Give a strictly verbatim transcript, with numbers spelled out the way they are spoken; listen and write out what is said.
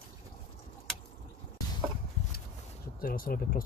Teraz robię po prostu.